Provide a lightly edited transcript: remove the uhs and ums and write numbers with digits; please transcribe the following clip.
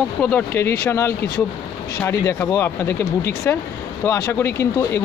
চমকপ্রদ ট্রেডিশনাল কিছু শাড়ি দেখাবো আপনাদেরকে বুটিক্সের। তো আশা করি কিন্তু।